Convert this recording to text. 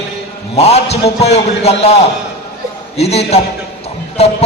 మార్చి 31 కల్లా ఇది తప్ప.